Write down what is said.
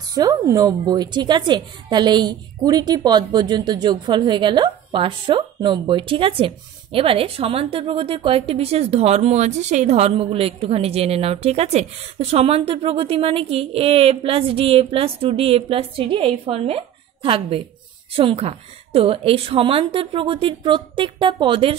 590, ঠিক আছে? তাহলে এই 20টি পদ পর্যন্ত যোগফল হয়ে গেল 590, ঠিক আছে? এবারে সমান্তর প্রগতির কয়েকটি বিশেষ ধর্ম আছে, সেই ধর্মগুলো একটুখানি জেনে নাও, ঠিক আছে? তো সমান্তর প্রগতি মানে কি? A plus D, A plus 2D, A plus 3D এই ফর্মে থাকবে সংখ্যা। তো এই সমান্তর প্রগতির প্রত্যেকটা পদের